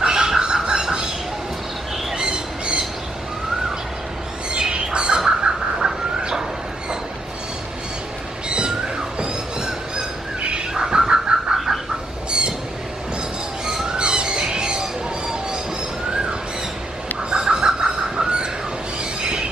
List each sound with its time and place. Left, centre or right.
0.0 s a sound: right
2.1 s squawk: right
4.6 s bird: right
8.5 s a sound: right
10.7 s bird: centre
11.5 s bird: centre
12.3 s squawk: right
13.9 s music: right
17.5 s chicken: right